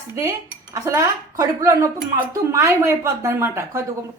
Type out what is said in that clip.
అసలు కడుపులో నొప్పి మొత్తం మాయమైపోద్ది అనమాట.